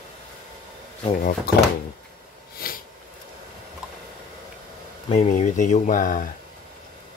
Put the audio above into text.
ต้องเอากล้อง ไม่มีวิทยุมา